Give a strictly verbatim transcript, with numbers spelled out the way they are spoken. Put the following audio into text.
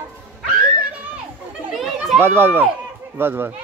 बस बस बस बस बस।